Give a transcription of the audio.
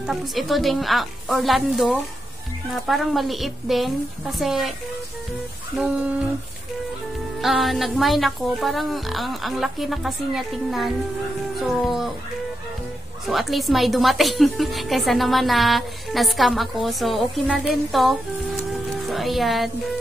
Tapos ito ding Orlando na parang maliit din kasi nung nag-mine ako, parang ang laki na kasi niya tingnan. So at least may dumating kaysa naman na na-scam ako. So okay na din to. So ayan.